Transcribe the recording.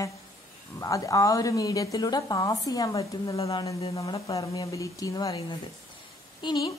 അത് ആ ഒരു മീഡിയത്തിലൂടെ പാസ് ചെയ്യാൻ പറ്റും എന്നുള്ളതാണ് എന്ത് നമ്മുടെ പെർമിയബിലിറ്റി എന്ന് പറയുന്നത്. ഇനി